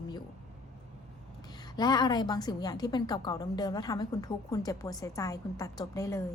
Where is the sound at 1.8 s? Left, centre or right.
Centre.